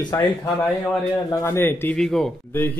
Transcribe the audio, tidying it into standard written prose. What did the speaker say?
साहिल खान आए हमारे यहाँ लगाने टीवी को। देखिए।